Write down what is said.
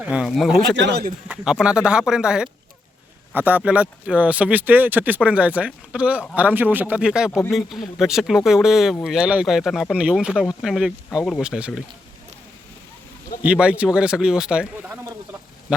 हां, मग होऊ शकते ना. आपण आता 10पर्यंत आहेत. आता आपल्याला 26 ते 36पर्यंत जायचं आहे, तर आरामशीर होऊ शकतात. हे काय पब्लिक प्रेक्षक लोक एवढे यायला काय येतात, आपण येऊन सुद्धा होत नाही, म्हणजे अवघड गोष्ट आहे सगळी. ही बाईकची वगैरे सगळी व्यवस्था आहे.